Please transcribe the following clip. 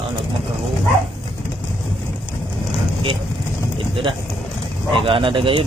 Nagmagkahu. Okay, ito na. Llega na da gayud.